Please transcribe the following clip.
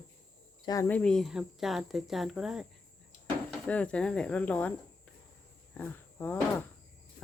จานไม่มีครับจานแต่จานก็ได้ เออแต่นั่นแหละร้อนๆอ่ะพอ